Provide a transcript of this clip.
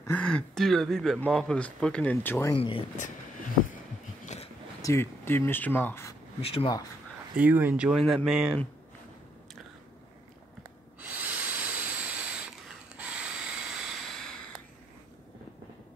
Dude, I think that moth was fucking enjoying it. Dude, Mr. Moth, Mr. Moth, are you enjoying that, man?